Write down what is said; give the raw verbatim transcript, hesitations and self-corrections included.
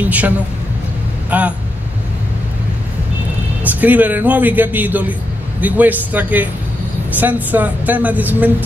Cominciano a scrivere nuovi capitoli di questa che, senza tema di smentire,